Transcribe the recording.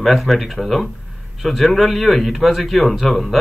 म्याथमेटिक्समा जाउँ। सो जेनरली यो हिटमा चाहिँ के हुन्छ भन्दा।